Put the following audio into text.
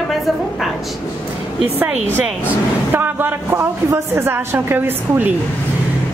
Mais à vontade. Isso aí, gente. Então agora qual que vocês acham que eu escolhi?